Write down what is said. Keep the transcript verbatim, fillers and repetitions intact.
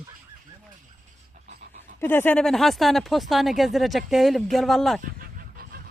Bir de seni ben hastane postane gezdirecek değilim. Gel vallahi.